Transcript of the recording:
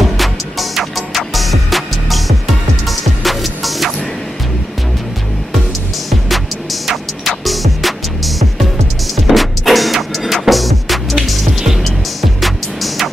(no speech)